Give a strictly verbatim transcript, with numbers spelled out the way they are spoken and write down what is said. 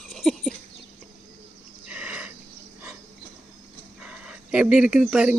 எப்படி இருக்குது பாருங்க.